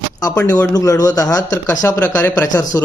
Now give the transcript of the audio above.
आपण निवडणूक लढवत आहात, तर कशा प्रकारे प्रचार सुरू?